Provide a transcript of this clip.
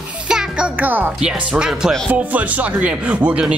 Soccer goal. Yes, we're going to play a full-fledged soccer game. We're going to need